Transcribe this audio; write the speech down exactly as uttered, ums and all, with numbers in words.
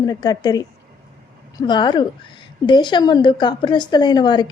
కట్టిరి. వారు దేశమందు కాపురస్తులైన వారికి.